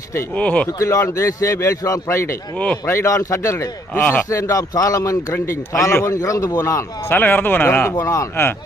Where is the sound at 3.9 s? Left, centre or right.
Left.